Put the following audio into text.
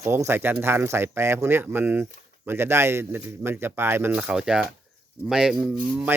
โค้งใส่จันทันใส่แปรพวกเนี้ยมันจะได้มันจะปลายมันเขาจะไม่